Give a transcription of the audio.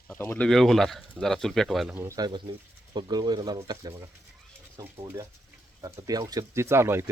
आता म्हटलं वेळ होणार जरा चूल पेटवायला, म्हणून साहेबांनी पगळ वैरण आणून टाकल्या बघा, संपवल्या. आता ते औषध जे चालू आहे.